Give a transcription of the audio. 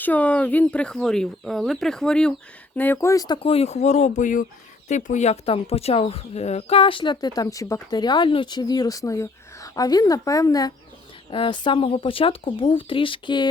Що він прихворів, але прихворів не якоюсь такою хворобою, типу як там почав кашляти, там, чи бактеріальною, чи вірусною. А він, напевне, з самого початку був трішки.